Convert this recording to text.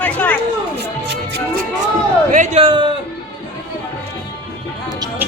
এই যে।